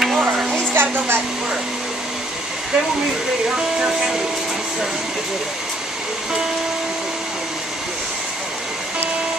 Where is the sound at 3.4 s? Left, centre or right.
Centre.